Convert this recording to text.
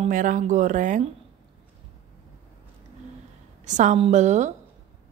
Merah goreng, sambal.